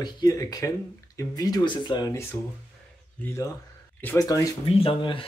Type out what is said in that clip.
Hier erkennen, im Video ist jetzt leider nicht so lila. Ich weiß gar nicht, wie lange